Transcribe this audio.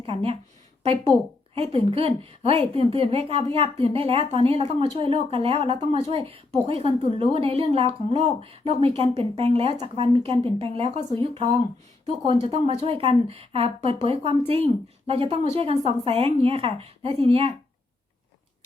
กันเนี่ยไปปลุกให้ตื่นขึ้น เฮ้ย ตื่นตื่น wake up wake up ตื่นได้แล้ว ตอนนี้เราต้องมาช่วยโลกกันแล้ว เราต้องมาช่วยปลุกให้คนตื่นรู้ในเรื่องราวของโลก โลกมีการเปลี่ยนแปลงแล้วจักรวาลมีการเปลี่ยนแปลงแล้วเข้าสู่ยุคทอง ทุกคนจะต้องมาช่วยกันเปิดเผยความจริง เราจะต้องมาช่วยกันส่องแสงอย่างเงี้ยค่ะ และทีเนี้ย